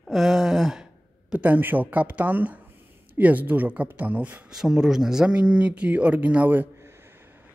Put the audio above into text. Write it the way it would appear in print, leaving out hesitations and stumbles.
Pytałem się o kaptan. Jest dużo kaptanów. Są różne zamienniki, oryginały.